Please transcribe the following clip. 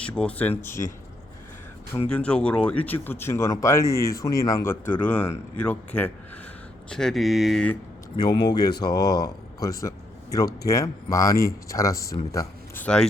15cm. 평균적으로 일찍 붙인 거는 빨리 순이 난 것들은 이렇게 체리 묘목에서 벌써 이렇게 많이 자랐습니다. 사이즈.